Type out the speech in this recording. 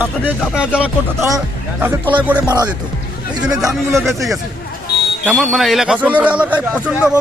রাস্তা দিয়ে যাতায়াত যারা করতো তারা গাছের তলায় পড়ে মারা যেত, এই জন্য যানগুলো বেঁচে গেছে। কেমন মানে এলাকা ফসলের এলাকায় প্রচণ্ড।